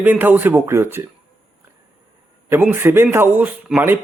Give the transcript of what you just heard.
Seventh হাউসে বক্রি হচ্ছে এবং সেভেন্থ হাউস মানে।